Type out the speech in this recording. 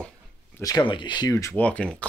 It's kind of like a huge walk-in